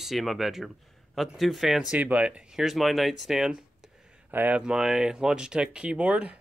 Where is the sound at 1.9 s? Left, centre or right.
Right.